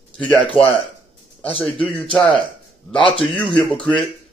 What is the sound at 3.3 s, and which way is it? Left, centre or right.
Speech, centre.